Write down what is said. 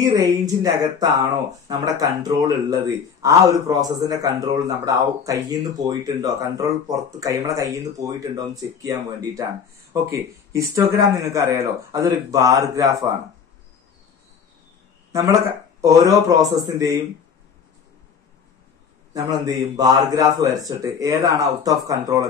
റേഞ്ചിന്റെ അകത്താണോ നമ്മുടെ കൺട്രോൾ ഉള്ളത്, ആ ഒരു പ്രോസസ്സിന്റെ കൺട്രോൾ നമ്മുടെ ആ കയ്യിൽ നിന്ന് പോയിട്ടുണ്ടോ, കൺട്രോൾ പുറത്ത് നമ്മളെ കയ്യിൽ നിന്ന് പോയിട്ടുണ്ടോ എന്ന് ചെക്ക് ചെയ്യാൻ വേണ്ടിയിട്ടാണ്. ഓക്കെ, ഹിസ്റ്റോഗ്രാം നിങ്ങൾക്ക് അറിയാലോ, അതൊരു ബാർ ഗ്രാഫ് ആണ്. നമ്മളെ ഓരോ പ്രോസസ്സിന്റെയും നമ്മൾ എന്ത് ചെയ്യും, ബാർ ഗ്രാഫ് വരച്ചിട്ട് ഏതാണ് out of control.